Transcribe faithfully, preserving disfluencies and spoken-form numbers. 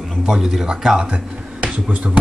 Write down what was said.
Non voglio dire vaccate su questo.